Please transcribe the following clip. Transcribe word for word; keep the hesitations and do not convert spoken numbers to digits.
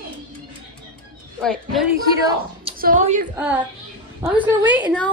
Right, then you heat up. So you're, uh, I'm just gonna wait and now.